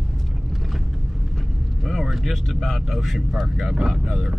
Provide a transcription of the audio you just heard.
Well, we're just about to Ocean Park. Got about another